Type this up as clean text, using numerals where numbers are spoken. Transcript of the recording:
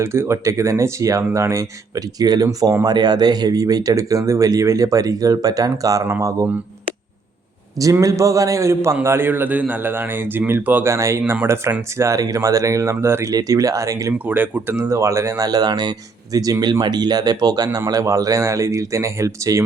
ഒറ്റയ്ക്ക് തന്നെ ചെയ്യാവുന്നതാണ്. ഒരിക്കലും ഫോം അറിയാതെ ഹെവി വെയിറ്റ് എടുക്കുന്നത് വലിയ വലിയ പരിക്കുകൾ പറ്റാൻ കാരണമാകും. ജിമ്മിൽ പോകാനായി ഒരു പങ്കാളിയുള്ളത് നല്ലതാണ്. ജിമ്മിൽ പോകാനായി നമ്മുടെ ഫ്രണ്ട്സിൽ ആരെങ്കിലും അതല്ലെങ്കിൽ നമ്മുടെ റിലേറ്റീവിൽ ആരെങ്കിലും കൂടെ കൂട്ടുന്നത് വളരെ നല്ലതാണ്. ഇത് ജിമ്മിൽ മടിയില്ലാതെ പോകാൻ നമ്മളെ വളരെ നല്ല രീതിയിൽ തന്നെ ഹെൽപ്പ് ചെയ്യും.